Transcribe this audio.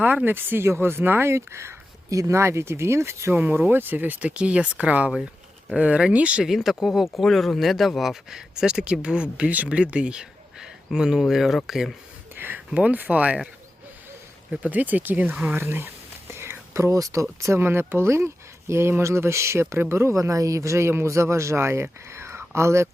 Гарний, всі його знають. І навіть він в цьому році ось такий яскравий. Раніше він такого кольору не давав. Все ж таки був більш блідий минулі роки. Bonfire. Ви подивіться, який він гарний. Просто це в мене полинь, я її, можливо, ще приберу, вона її вже йому заважає. Але